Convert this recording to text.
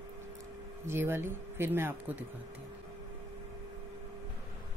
ये वाली, फिर मैं आपको दिखाती हूँ।